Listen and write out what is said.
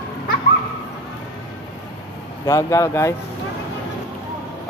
Gagal guys.